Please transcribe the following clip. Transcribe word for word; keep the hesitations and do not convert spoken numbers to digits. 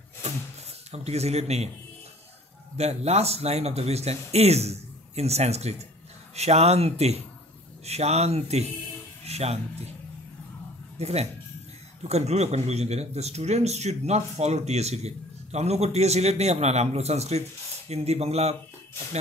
हम T S Eliot नहीं है। The last line of The Waste Land is in Sanskrit, Shanti Shanti Shanti. देख रहे हैं? तो कंक्लूड कंक्लूजन दे रहे हैं, the students should not follow T S Eliot. तो हम लोग को टी एस इलियट नहीं अपनाना, हम लोग संस्कृत, हिंदी, बंगला अपने।